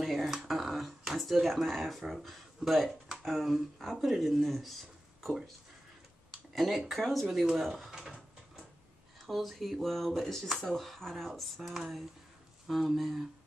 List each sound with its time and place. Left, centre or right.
0.0 s a sound: centre
3.2 s speech: centre
6.5 s speech: centre
9.2 s speech: centre